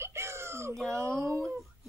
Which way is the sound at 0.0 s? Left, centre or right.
Right.